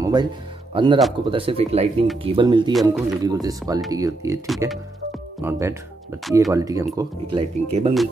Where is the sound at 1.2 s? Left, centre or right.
Centre.